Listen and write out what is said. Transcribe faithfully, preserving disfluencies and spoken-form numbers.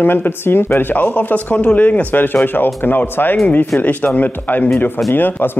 Beziehen, werde ich auch auf das Konto legen. Das werde ich euch auch genau zeigen, wie viel ich dann mit einem Video verdiene, was